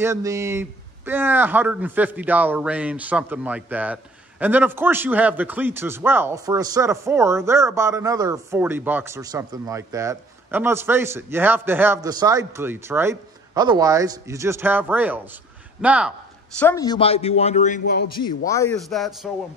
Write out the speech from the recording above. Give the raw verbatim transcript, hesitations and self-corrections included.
In the eh, hundred fifty dollar range, something like that. And then, of course, you have the cleats as well. For a set of four, they're about another forty bucks or something like that. And let's face it, you have to have the side cleats, right? Otherwise, you just have rails. Now, some of you might be wondering, well, gee, why is that so important?